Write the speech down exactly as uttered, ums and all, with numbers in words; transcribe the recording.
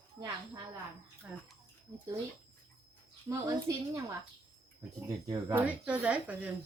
อย่างหาหลาน มีตุ้ย เมื่อวันสิ้นยังวะ มันจะเจอกัน ตุ้ยตัวใดประเด็น